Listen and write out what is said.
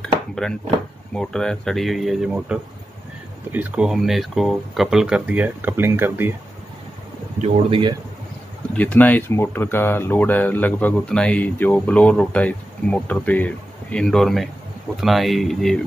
Brunt motor है, सड़ी हुई है ये मोटर, तो इसको हमने इसको कपल कर दिया है, कपलिंग कर दी है, जोड़ दिया है। जितना इस मोटर का लोड है लगभग उतना ही जो ब्लोअर होता है इस मोटर पे इंडोर में, उतना ही ये।